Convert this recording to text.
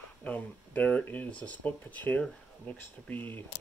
There is a split pitch here. Looks to be